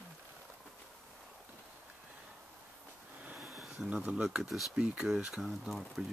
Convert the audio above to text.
Another look at the speaker. It's kind of dark, but you